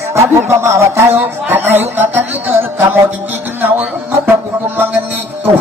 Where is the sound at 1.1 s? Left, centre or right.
Right.